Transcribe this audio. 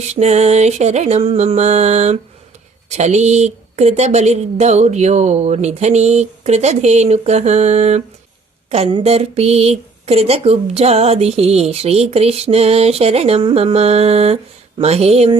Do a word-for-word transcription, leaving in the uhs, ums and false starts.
कृष्ण शरणं मम। छलीकृतबलिर्दौर्यो निधनीकृतधेनुकः। कन्दर्पीकृतकुब्जादिः श्रीकृष्ण शरणं मम। महें।